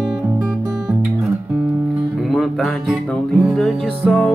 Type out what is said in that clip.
Uma tarde tão linda de sol.